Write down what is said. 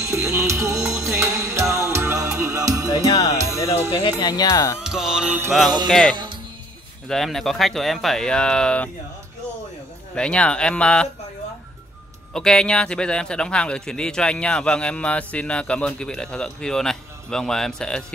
Chuyện cũ thêm đau lòng lắm. Đấy nhá, đây là ok hết nha anh nhá. Vâng, ok. Giờ em lại có khách rồi, em phải đấy nhá, em ok nhá, thì bây giờ em sẽ đóng hàng để chuyển đi cho anh nhá. Vâng, em xin cảm ơn quý vị đã theo dõi video này. Vâng, và em sẽ.